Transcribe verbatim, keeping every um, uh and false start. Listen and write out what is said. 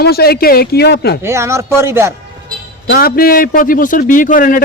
সমস্যা এ কে কি হয় আপনার? এই আমার পরিবার। তা আপনি এই প্রতি বছর বিয়ে করেন, এটা।